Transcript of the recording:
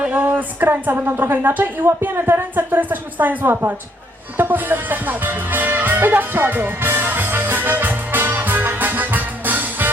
Z krańca będą trochę inaczej i łapiemy te ręce, które jesteśmy w stanie złapać. I to powinno być tak na I do przodu.